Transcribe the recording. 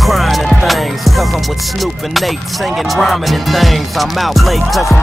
Crying and things, 'cause I'm with Snoop and Nate, singing, rhyming and things. I'm out late 'cause I'm